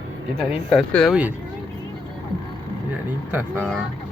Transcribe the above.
Dia nak lintas ke, Awis? Dia nak lintas lah.